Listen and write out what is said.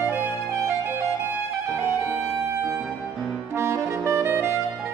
(no speech)